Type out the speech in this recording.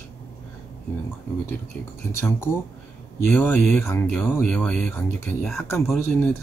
있는 거, 여기도 이렇게 있고 괜찮고, 얘와 얘의 간격, 얘와 얘의 간격 약간 벌어져 있는.